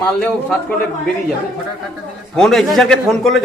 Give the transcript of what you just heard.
মারলেও search করলে বেরিয়ে যাবে। ফোন এসি স্যারকে ফোন করলে।